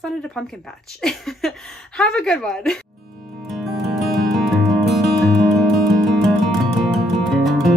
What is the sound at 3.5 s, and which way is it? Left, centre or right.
Music, centre.